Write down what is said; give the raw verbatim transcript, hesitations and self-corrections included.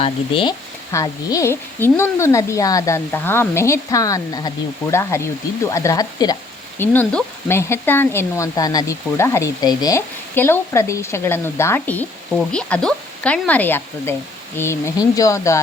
ಆಗಿದೆ. ಹಾಗೆಯೇ ಇನ್ನೊಂದು ನದಿಯಾದಂತಹ ಮೆಹತಾನ್ ನದಿಯು ಕೂಡ ಹರಿಯುತ್ತಿದ್ದು, ಅದರ ಹತ್ತಿರ ಇನ್ನೊಂದು ಮೆಹತಾನ್ ಎನ್ನುವಂತಹ ನದಿ ಕೂಡ ಹರಿಯುತ್ತಾ ಇದೆ. ಕೆಲವು ಪ್ರದೇಶಗಳನ್ನು ದಾಟಿ ಹೋಗಿ ಅದು ಕಣ್ಮರೆಯಾಗ್ತದೆ. ಈ ಮೊಹೆಂಜೊದಾರೋ.